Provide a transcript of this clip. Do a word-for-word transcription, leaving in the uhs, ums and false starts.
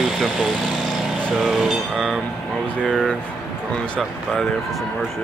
Temple. So um, I was there, going to stop by there for some worship.